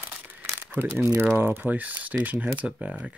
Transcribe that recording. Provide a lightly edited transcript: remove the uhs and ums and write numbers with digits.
Put it in your PlayStation headset bag.